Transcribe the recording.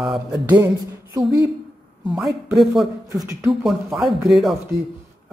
dams. So we might prefer 52.5 grade of the